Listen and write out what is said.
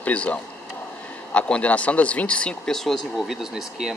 Prisão. A condenação das 25 pessoas envolvidas no esquema.